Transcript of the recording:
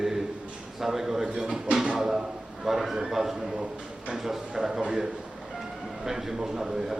Całego regionu Podhala bardzo ważne, bo w ten czas w Krakowie będzie można dojechać.